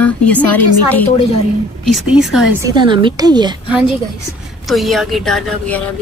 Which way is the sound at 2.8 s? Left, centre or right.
Centre.